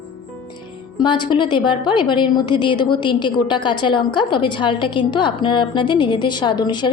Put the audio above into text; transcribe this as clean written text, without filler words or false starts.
মাছগুলো দেবার পর এবার এর মধ্যে দিয়ে দেবো 3টে গোটা কাঁচা লঙ্কা। তবে ঝালটা কিন্তু আপনারা আপনাদের নিজেদের স্বাদ অনুসারে।